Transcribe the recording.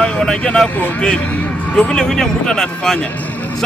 wanaingia nayo kwa hoteli. Ndio vile William Ruto anatufanya.